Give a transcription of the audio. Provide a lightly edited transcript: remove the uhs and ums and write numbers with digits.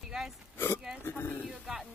You guys, how many of you have gotten?